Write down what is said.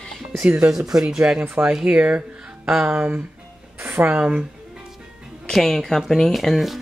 You see that there's a pretty dragonfly here from K & Company, and